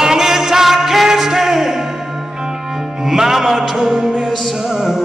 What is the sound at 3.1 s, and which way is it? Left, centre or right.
Music, centre.